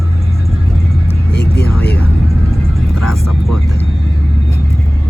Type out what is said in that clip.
एक दिन होएगा, त्रास सबको होता है.